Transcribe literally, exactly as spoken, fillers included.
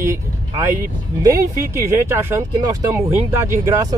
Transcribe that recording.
Aí nem fique gente achando que nós estamos rindo da desgraça.